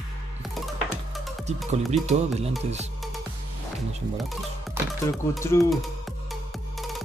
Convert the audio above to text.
Típico librito de lentes que no son baratos. Trucutru.